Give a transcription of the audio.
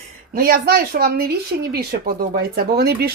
Ну, я знаю, що вам не віщені більше подобається, бо вони більш.